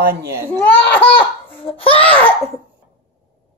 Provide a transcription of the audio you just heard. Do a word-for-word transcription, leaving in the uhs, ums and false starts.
Onion.